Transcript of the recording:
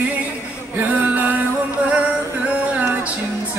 原来我们和爱情。